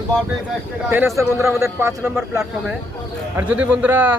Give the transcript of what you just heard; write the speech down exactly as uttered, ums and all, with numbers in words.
Train আসছে বন্ধুরা আমাদের পাঁচ নম্বর প্ল্যাটফর্মে। আর যদি বন্ধুরা।